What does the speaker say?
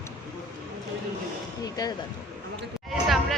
ঠিক আছে, দেখো। আমরা।